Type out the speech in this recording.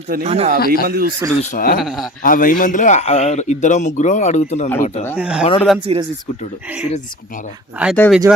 ఆ 1000 మంది చూస్తున్నారు చూసినా, ఆ 1000 మందిలో ఇద్దరో ముగ్గురో అడుగుతున్నారు అనమాట. మనోడు దాన్ని సీరియస్ తీసుకుంటాడు. సీరియస్ తీసుకుంటున్నారా? అయితే.